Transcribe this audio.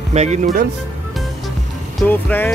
Maggi noodles. तो friend.